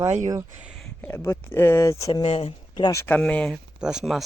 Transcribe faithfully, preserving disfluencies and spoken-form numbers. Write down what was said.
Цими пляшками пластмасовими.